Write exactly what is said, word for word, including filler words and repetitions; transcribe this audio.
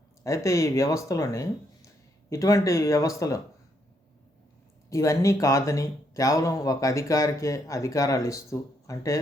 అయితే ఈ వ్యవస్థలోని ఇటువంటి వ్యవస్థలు ఇవన్నీ కాదని కేవలం ఒక అధికారికే అధికారాలు ఇస్తూ, అంటే.